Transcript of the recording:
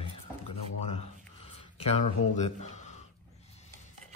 I'm gonna wanna counter hold it.